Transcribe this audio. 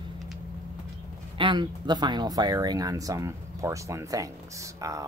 And the final firing on some porcelain things.